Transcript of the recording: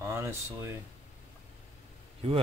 Honestly, you